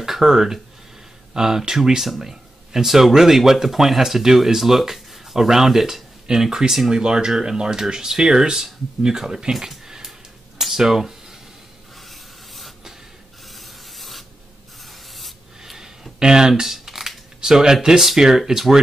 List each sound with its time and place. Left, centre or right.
0.0 s speech: centre
7.0 s speech: right
12.1 s rub: centre
15.6 s a sound: centre
17.8 s speech: centre